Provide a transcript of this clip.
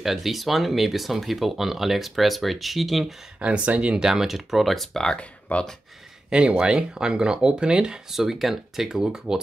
At this one, maybe some people on AliExpress were cheating and sending damaged products back. But anyway, I'm gonna open it so we can take a look what's